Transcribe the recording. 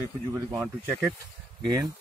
If you will want to check it again.